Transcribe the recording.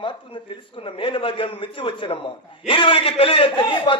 మాత్రం తెలుసుకున్న మేనవర్గాన్ని మెచ్చి వచ్చానమ్మా. ఇరువురికి పెళ్లి చేస్తే నీ.